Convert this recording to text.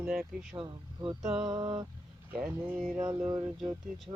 এক সভ্যতা, জ্ঞানের আলোর জ্যোতি।